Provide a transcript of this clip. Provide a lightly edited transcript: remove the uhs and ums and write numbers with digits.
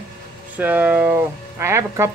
So I have a couple.